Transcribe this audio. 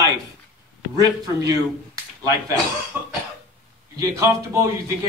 Life ripped from you like that. You get comfortable, you think